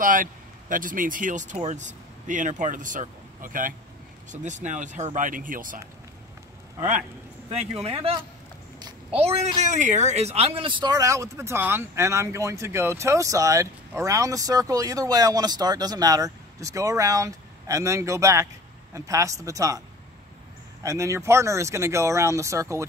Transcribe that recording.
Side, that just means heels towards the inner part of the circle, okay? So this now is her riding heel side. All right, thank you, Amanda. All we're gonna do here is I'm gonna start out with the baton and I'm going to go toe side around the circle. Either way I wanna start, doesn't matter. Just go around and then go back and pass the baton. And then your partner is gonna go around the circle,